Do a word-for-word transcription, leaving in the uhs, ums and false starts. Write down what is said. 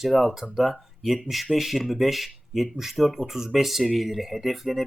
Altında yetmiş beş yirmi beş yetmiş dört otuz beş seviyeleri hedeflenebilir.